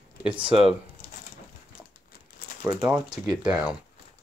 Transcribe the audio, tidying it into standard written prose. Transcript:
It's for a dog to get down.